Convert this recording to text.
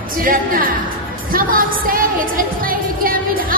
Jenna, come on stage and play the game with.